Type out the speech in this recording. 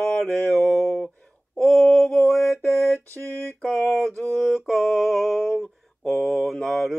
れを覚えて近づこう。おなる。